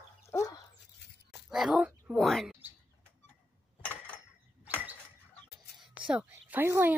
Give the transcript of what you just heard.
Oh. Level 1. So, if I land